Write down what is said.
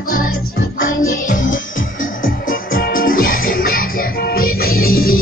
Едем, едем.